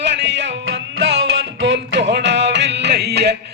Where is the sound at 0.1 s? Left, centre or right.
Right.